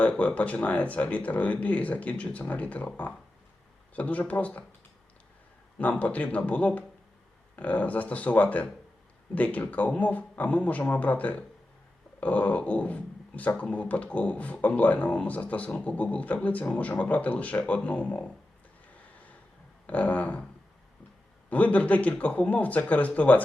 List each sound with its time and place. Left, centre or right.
0.0 s speech: left
5.8 s speech: left
19.9 s speech: left
21.5 s speech: left